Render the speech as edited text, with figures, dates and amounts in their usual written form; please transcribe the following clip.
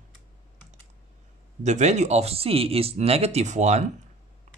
The value of c is negative 1.